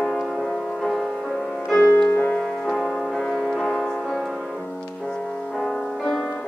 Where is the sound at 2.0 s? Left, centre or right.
Left.